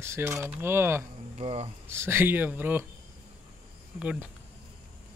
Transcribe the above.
सेवा, वाह। वाह। सही है ब्रो, गुड।